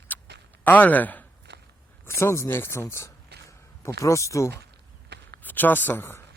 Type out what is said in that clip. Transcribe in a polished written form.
Ale chcąc nie chcąc, po prostu w czasach